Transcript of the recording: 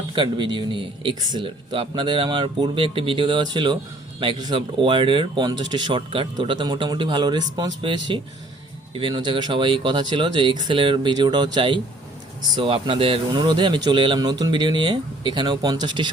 Shortcut video নিয়ে এক্সেলের। তো আপনাদের আমার পূর্বে একটি ভিডিও দেওয়া ছিল মাইক্রোসফট ওয়ার্ডের 50টি শর্টকাট, তো ওটাতে মোটামুটি ভালো রেসপন্স পেয়েছি। ইভেন ও জায়গায় সবাই কথা ছিল যে এক্সেলের ভিডিওটাও চাই। সো আপনাদের অনুরোধে আমি চলে এলাম নতুন ভিডিও নিয়ে। এখানেও 50টি।